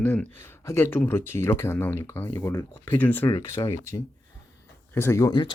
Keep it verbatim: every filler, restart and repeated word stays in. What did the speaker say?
하기가 좀 그렇지. 이렇게 안 나오니까 이거를 곱해준 수를 이렇게 써야겠지. 그래서 이거 일 차.